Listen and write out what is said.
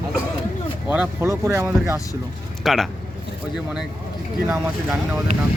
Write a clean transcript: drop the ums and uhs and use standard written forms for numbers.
ওরা ফলো করে আমাদেরকে আসছিল। কারা? ওই যে মানে কি কি নাম আছে জানি না ওদের নাম।